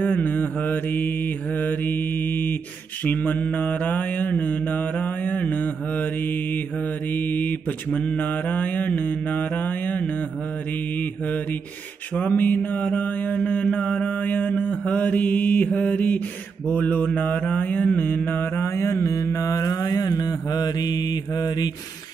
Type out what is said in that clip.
Hari Hari, Shriman Narayan Narayan Hari Hari, Bhajman Narayan Narayan Hari Hari, Swami Narayan Narayan Hari Hari, बोलो नारायण नारायण नारायण हरि हरि।